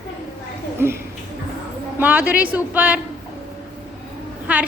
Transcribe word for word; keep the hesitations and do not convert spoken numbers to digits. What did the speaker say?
Madhuri super.